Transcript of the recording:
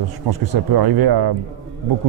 Je pense que ça peut arriver à beaucoup.